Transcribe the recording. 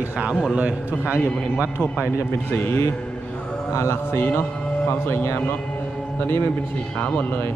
ขาวหมดเลยทุกครั้งอย่ามาเห็นวัดทั่วไปนี่จะเป็นสี หลากสีเนาะความสวยงามเนาะตอนนี้มันเป็นสีขาวหมดเลย